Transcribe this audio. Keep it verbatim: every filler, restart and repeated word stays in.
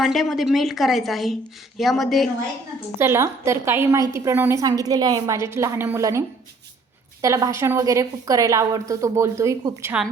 भांड्यामध्ये मेल्ट करायचं आहे. यामध्ये चला तर काही माहिती प्रणवने सांगितलेली आहे माझ्या लहान मुलाने. त्याला भाषण वगैरे खूप करायला आवडतो, तो बोलतोही खूप छान.